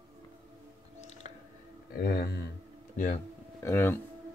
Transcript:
Yeah.